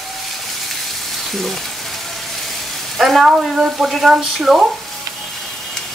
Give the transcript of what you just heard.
Slow. And now we will put it on slow.